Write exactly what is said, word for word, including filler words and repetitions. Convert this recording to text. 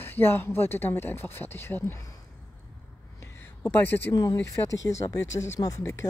Ja, wollte damit einfach fertig werden. Wobei es jetzt immer noch nicht fertig ist, aber jetzt ist es mal von der Kirche.